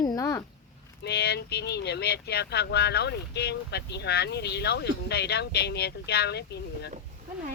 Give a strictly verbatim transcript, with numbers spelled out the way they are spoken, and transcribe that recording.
เนาะ แม่นปีนี้เนี่ยแม่เชื่อคักว่าเรานี่เก่งปาฏิหาริย์นี่หลีเราเห็นได้ดังใจแม่ทุกอย่างเลยปีนี้นะ เพิ่นให้